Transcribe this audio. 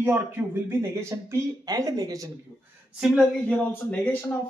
Or Q will be negation P and negation Q. Similarly, here also negation of